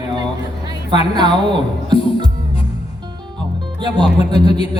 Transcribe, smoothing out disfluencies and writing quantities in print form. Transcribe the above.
ฝันเอา เอาอย่าบอกเพิ่นไปตัวดิน.